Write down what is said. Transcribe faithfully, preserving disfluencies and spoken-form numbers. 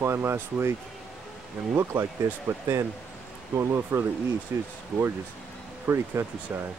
Flying last week and looked like this, but then going a little further east, it's gorgeous, pretty countryside.